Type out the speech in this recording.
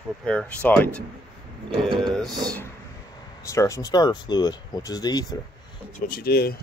Repair site is start some starter fluid, which is the ether. So what you do,